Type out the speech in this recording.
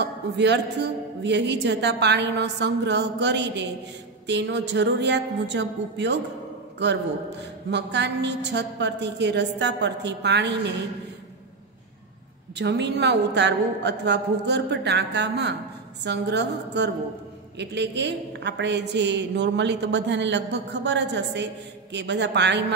વ્યર્થ વહી જતા પાણીનો સંગ્રહ કરીને તેનો જરૂરિયાત મુજબ ઉપયોગ કરવો. મકાનની છત પરથી કે રસ્તા પરથી પાણીને જમીનમાં ઉતારવું અથવા ભૂગર્ભ ટાંકામાં સંગ્રહ કરવો. એટલે કે આપણે જે નોર્મલી તો બધાને લગભગ ખબર જ હશે કે બધા પાણીમાં.